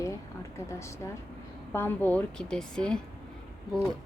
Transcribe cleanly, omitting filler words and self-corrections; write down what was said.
Arkadaşlar, bambu orkidesi bu.